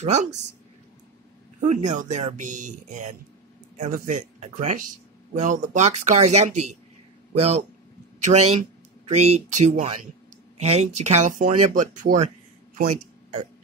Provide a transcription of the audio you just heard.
Trunks? Who know there be an elephant a crush? Well, the boxcar is empty. Well, train 3, 2, 1. Heading to California, but poor point.